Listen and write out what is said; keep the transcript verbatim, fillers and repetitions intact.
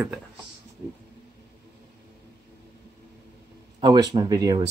At this. I wish my video was